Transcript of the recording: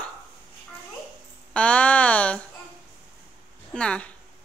អឺណា។